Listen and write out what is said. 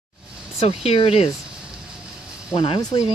So here it is. When I was leaving